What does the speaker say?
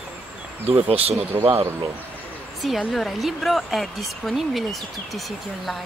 Dove possono trovarlo? Sì, allora il libro è disponibile su tutti i siti online.